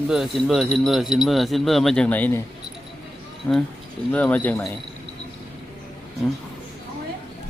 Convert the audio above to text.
เวอร์ซินเวอร์ซินเวอร์ซินเวอร์ซินเวอร์มาจากไหนนี่ ฮะซินเวอร์มาจากไหน หืม